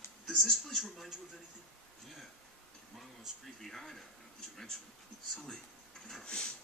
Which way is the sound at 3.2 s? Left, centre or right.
Centre.